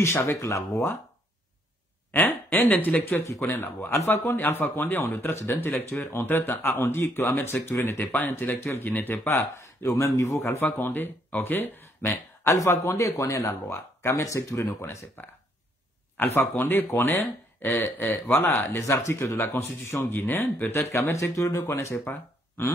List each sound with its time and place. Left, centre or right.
0.0 s speech: left
2.1 s speech: left
5.1 s speech: left
12.1 s speech: left
16.2 s speech: left
18.9 s speech: left
19.3 s speech: left
20.9 s speech: left
22.0 s a sound: left